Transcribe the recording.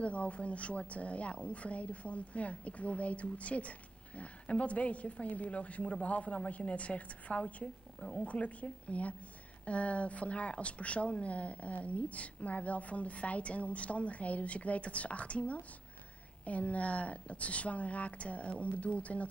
Erover en een soort, ja, onvrede van ik wil weten hoe het zit. Ja. En wat weet je van je biologische moeder, behalve dan wat je net zegt, foutje, ongelukje? Ja, van haar als persoon niets, maar wel van de feiten en de omstandigheden. Dus ik weet dat ze 18 was en dat ze zwanger raakte onbedoeld en dat